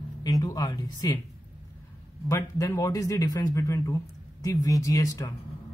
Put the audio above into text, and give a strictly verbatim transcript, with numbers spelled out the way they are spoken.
into R D, same. But then what is the difference between two? The V G S term.